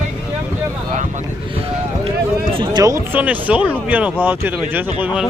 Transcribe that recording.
1416 રૂપિયાનો ભાવ છે. તમે જોઈ શકો છો માલ.